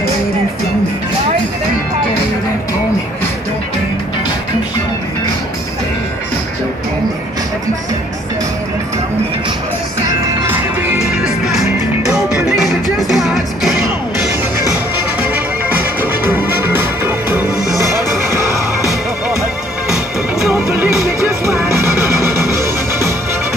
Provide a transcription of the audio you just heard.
And flown it. If you freak dead and own it, don't brag about it, come show me. Come on, dance, jump on it. If you sexed and flown it. Saturday night we in the spot. Don't believe me, just watch. Come on. Don't believe me, just watch.